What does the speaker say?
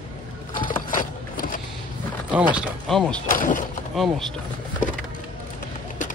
Almost done, almost done, almost done.